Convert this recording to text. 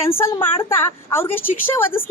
Cancel ಮಾಡ್ತಾ ಅವ್ರಿಗೆ ಶಿಕ್ಷೆ.